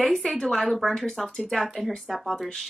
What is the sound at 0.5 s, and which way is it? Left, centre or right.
Speech, centre.